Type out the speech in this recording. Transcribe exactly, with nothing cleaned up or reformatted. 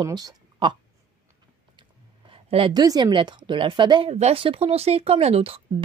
Prononce A. La deuxième lettre de l'alphabet va se prononcer comme la nôtre, B.